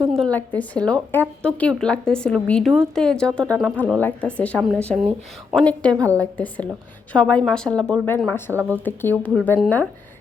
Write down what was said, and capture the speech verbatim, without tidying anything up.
সুন্দর লাগতেছিল, এত কিউট লাগতেছিল। ভিডিওতে যতটা না ভালো লাগতেছে, সামনাসামনি অনেকটাই ভালো লাগতেছিল। সবাই মাশাল্লাহ বলবেন, মাশাল্লাহ বলতে কেউ ভুলবেন না।